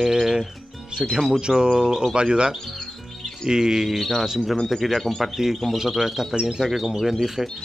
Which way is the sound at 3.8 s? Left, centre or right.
Centre.